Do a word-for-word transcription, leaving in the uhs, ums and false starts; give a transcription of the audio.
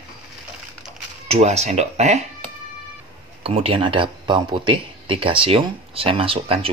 dua sendok teh. Kemudian ada bawang putih tiga siung, saya masukkan juga.